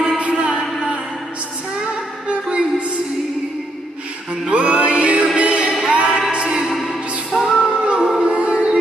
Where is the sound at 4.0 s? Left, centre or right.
Right.